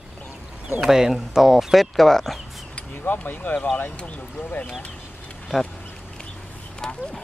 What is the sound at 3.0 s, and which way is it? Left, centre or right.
Speech, left.